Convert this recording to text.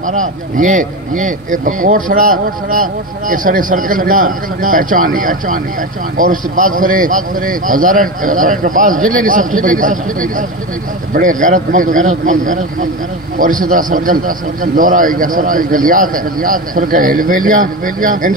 ये बकोट सड़ा ये साढ़े सर्कल ना पहचान है। और उसके बाद फिर हज़ारा एबटाबाद जिले की सबसे बड़ी पहचान, बड़े गैरतमंद और इज्जतमंद। और इसी तरह सर्कल लोरा या सर्कल गलियात है, सर्कल हिलवेलियाँ, इन।